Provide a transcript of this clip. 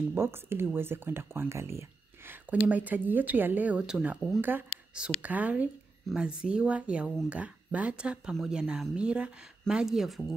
Box ili uweze kwenda kuangalia. Kwenye mahitaji yetu ya leo tuna unga, sukari, maziwa ya unga, bata pamoja na hamira, maji ya vuguvugu.